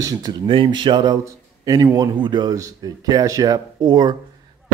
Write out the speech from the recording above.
To the name shout outs, anyone who does a Cash App or